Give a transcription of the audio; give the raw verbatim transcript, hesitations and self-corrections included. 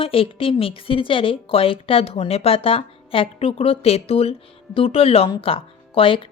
একটি মিক্সির জারে কয়েকটা ধনেপাতা, এক টুকরো তেঁতুল, দুটো লঙ্কা, কয়েক।